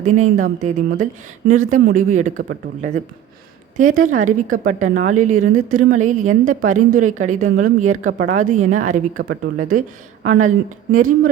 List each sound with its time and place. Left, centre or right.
0.0 s a woman's voice: right